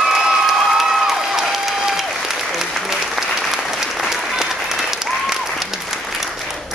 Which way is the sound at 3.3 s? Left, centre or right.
Centre.